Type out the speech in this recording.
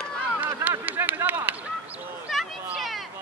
Zaraz bierzemy, dawaj!